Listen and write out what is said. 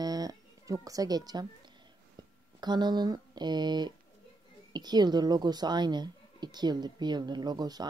Çok kısa geçeceğim. Kanalın 2 yıldır logosu aynı. 2 yıldır, 1 yıldır logosu.